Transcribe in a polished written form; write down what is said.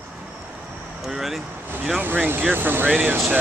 Are we ready? You don't bring gear from Radio Shack.